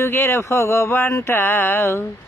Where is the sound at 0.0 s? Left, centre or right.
Left.